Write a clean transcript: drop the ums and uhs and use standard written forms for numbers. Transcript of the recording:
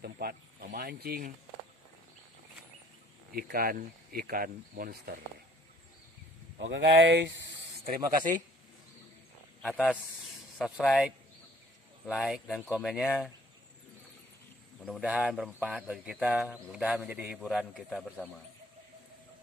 Tempat memancing ikan-ikan monster. Oke guys, terima kasih atas subscribe, like, dan komennya. Mudah-mudahan bermanfaat bagi kita, mudah-mudahan menjadi hiburan kita bersama.